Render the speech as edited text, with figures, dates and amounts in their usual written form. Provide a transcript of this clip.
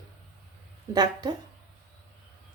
দাগটা।